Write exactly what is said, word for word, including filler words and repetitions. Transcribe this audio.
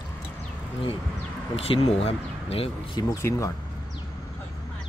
นี่ลูกชิ้นหมูครับเดี๋ยวชิมลูกชิ้นก่อน